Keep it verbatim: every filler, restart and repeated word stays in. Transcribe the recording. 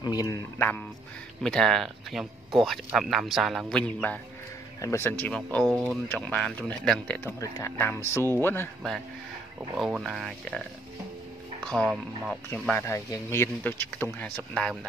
មានដាំមានថាខ្ញុំកោះចាប់ដាំសារឡើងវិញបាទ។ ហើយបើសិនជាបងប្អូនចង់បានចំណេះដឹងទាក់ទងនឹងការដាំសួរណាបាទ បងប្អូនអាចខលមកខ្ញុំបាទ ហើយយើងមានដូចខ្ទង់ហាសិបដើម។